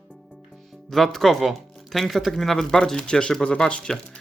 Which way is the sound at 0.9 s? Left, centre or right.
Centre.